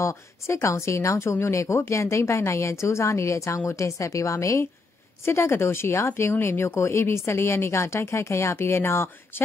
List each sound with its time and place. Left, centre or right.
0.0 s a woman's voice: left
5.2 s speech: left